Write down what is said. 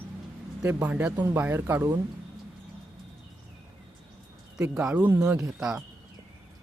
ते भांड्यातून बाहेर काढून ते गाळून न घेता.